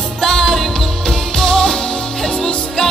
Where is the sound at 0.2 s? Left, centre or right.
Centre.